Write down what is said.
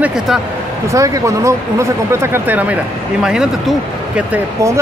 Que está, tú sabes que cuando uno se compra esta cartera, mira, imagínate tú que te pongas